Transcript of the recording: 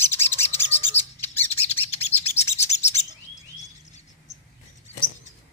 (no speech)